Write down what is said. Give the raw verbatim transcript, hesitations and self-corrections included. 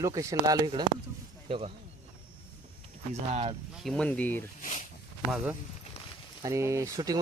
लोकेशनला आलो इकडं. हे बघा, ही झाड, ही मंदिर माग आणि शूटिंग.